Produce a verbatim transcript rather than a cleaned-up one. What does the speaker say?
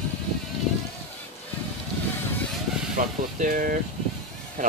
Front flip there. Kind of.